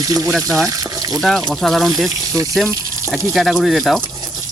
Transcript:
লুচির উপর একটা হয়, ওটা অসাধারণ টেস্ট। তো সেম একই ক্যাটাগরির এটাও।